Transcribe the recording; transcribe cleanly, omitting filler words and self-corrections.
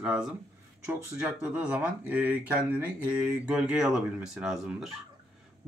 Lazım. Çok sıcakladığı zaman kendini gölgeye alabilmesi lazımdır.